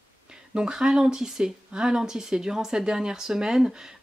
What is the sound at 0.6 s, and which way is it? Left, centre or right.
Speech, centre.